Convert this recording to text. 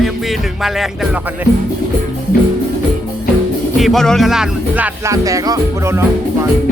MV หนึ่งมาแรงตลอดเลย ที่พอโดนกันลาดลาดลาดแตกก็พอโดนเนาะ